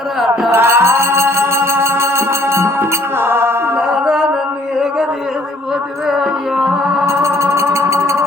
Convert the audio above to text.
నాదా నన్ను ఏగది పోతివే అయ్యా.